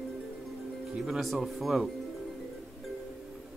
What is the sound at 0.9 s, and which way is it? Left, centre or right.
Speech, centre.